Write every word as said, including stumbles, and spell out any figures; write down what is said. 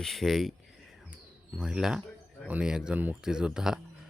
সেই মহিলা, উনি একজন মুক্তিযোদ্ধা।